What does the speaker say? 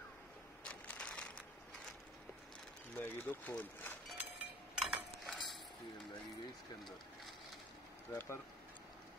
Maggi दो खोल, ये मैगी गई इसके अंदर, रैपर।